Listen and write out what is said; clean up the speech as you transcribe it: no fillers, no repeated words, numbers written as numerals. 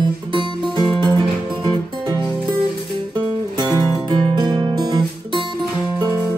(no speech)